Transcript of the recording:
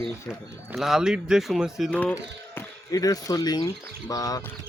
লাল ইট যে সময় ছিল, ইটের সোলিং বা।